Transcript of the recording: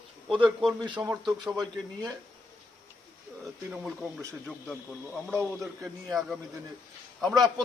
ওদের কর্মী সমর্থক সবাইকে নিয়ে তৃণমূল কংগ্রেসে যোগদান করলো। আমরাও ওদেরকে নিয়ে আগামী দিনে আমরা।